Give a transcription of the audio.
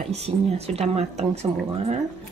Isinya sudah matang semua.